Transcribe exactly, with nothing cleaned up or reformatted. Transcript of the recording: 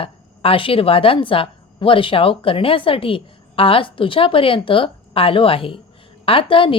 आशीर्वादांचा वर्षाव करण्यासाठी आज तुझ्यापर्यंत आलो आहे. आता.